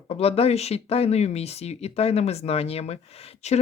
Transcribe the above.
Обладающий тайною миссией и тайными знаниями. Через